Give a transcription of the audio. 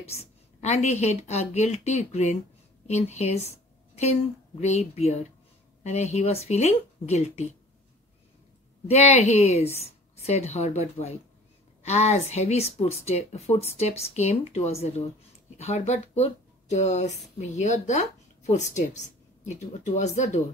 And he hid a guilty grin in his thin grey beard. And he was feeling guilty. "There he is," said Herbert White, as heavy footsteps came towards the door. Herbert could hear the footsteps towards the door.